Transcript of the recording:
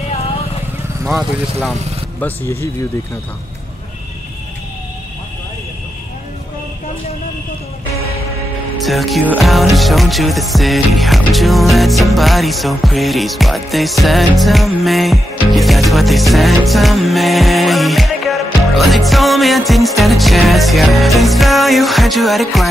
माँ तुझे सलाम। बस यही व्यू देखना था। Took you out and showed you the city. How'd you let somebody so pretty's what they said to me. Yeah, that's what they said to me. Well, they told me I didn't stand a chance, yeah. Face value, had you at a glance.